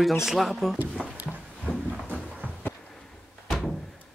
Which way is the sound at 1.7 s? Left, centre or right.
Centre.